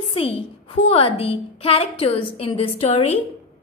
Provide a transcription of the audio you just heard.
See who are the characters in this story.